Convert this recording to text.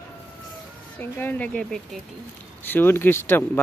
శంకరం దగ్గర పెట్టేటి. శివునికి ఇష్టం.